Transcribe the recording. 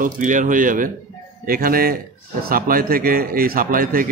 Clear হয়ে যাবে। এখানে সাপ্লাই থেকে, এই সাপ্লাই থেকে।